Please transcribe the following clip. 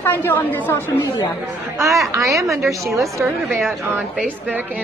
Find you on the social media? I am under Sheila Sturtevant on Facebook.